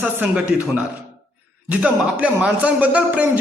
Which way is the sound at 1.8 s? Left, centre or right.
Centre.